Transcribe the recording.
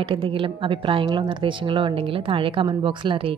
എന്തെങ്കിലും അഭിപ്രായങ്ങളോ നിർദ്ദേശങ്ങളോ ഉണ്ടെങ്കിൽ താഴെ കമൻറ്റ് ബോക്സിൽ അറിയിക്കുക.